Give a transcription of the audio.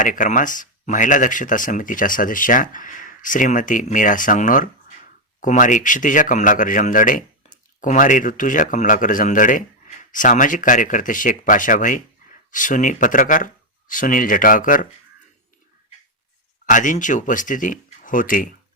कार्यक्रमास महिला दक्षता समितीच्या सदस्या श्रीमती मीरा संगनोर, कुमारी क्षितिजा कमलाकर जमदडे, कुमारी ऋतुजा कमलाकर जमदडे, सामाजिक कार्यकर्ते शेख पाशाभाई, पत्रकार सुनील जटाळकर आदींची उपस्थिती होती.